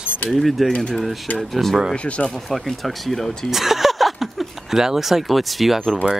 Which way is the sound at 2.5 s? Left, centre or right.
Centre.